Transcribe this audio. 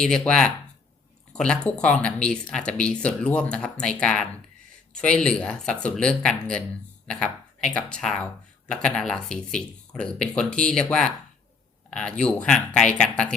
เรียกว่า คนรักคู่ครองนะอาจจะมีส่วนร่วมนะครับในการ ช่วยเหลือสนับสนุนเรื่องการเงินนะครับ ให้กับชาวลัคนาราศีสิงห์หรือเป็นคนที่เรียกว่า อยู่ห่างไกลกันต่าง